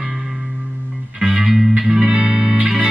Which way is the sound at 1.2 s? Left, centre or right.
Right.